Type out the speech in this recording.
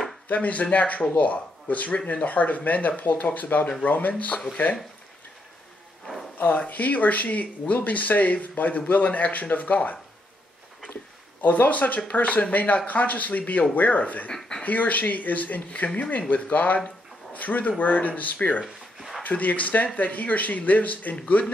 That means the natural law, what's written in the heart of men that Paul talks about in Romans, okay? He or she will be saved by the will and action of God. Although such a person may not consciously be aware of it, he or she is in communion with God through the Word and the Spirit, to the extent that he or she lives in goodness.